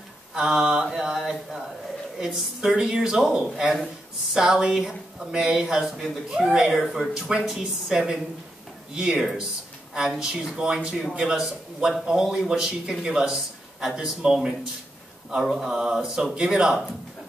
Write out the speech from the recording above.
It's 30 years old, and Sally May has been the curator for 27 years, and she's going to give us only what she can give us at this moment. So give it up.